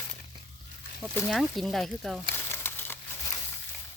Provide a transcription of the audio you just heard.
บ่เป็นหยังกินได้คือเก่า